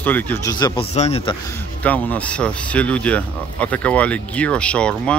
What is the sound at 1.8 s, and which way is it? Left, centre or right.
Speech, centre.